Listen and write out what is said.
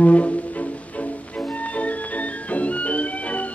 (no speech)